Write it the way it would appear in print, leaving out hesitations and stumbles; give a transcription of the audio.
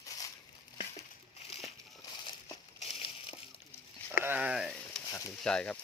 ลูกชายครับ